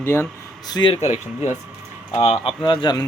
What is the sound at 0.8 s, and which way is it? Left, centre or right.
Speech, left.